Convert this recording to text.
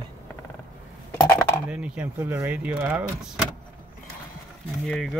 And then you can pull the radio out. And here you go.